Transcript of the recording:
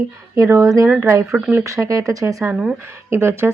ఈరోజు నేను dry fruit milk shake అయితే చేశాను. ఇది వచ్చేసి.